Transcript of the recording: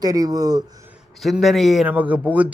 பகுத்தறிவு சிந்தனையை நமக்கு புகுத்தி.